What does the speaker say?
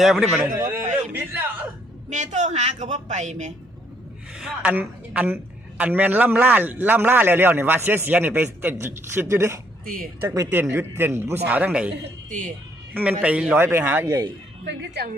บ่ได้บัดนี้ เริ่มบิดแล้ว แม่โทรหาก็บ่ไปแม่ อันแม่นล่ำล่าล่ำล่าแล้วๆนี่ว่าเสียเสียนี่ไปคิดอยู่เด้ ตี จักไปเต้นอยู่เต้นผู้สาวทางใด ตี แม่นไปลอยไปหาเอื้อย เพิ่นคือจำ